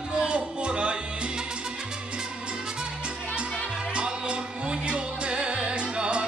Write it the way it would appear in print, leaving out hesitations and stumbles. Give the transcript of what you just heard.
Por ahí al orgullo de.